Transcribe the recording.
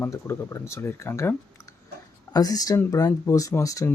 வந்து கொடுக்கப்படும் சொல்லியிருக்காங்க. Assistant branch post master.